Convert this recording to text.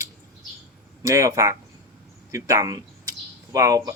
นี่ก็ฝาก ติดตาม ผู้บ่าว